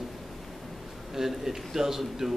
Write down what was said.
And it doesn't do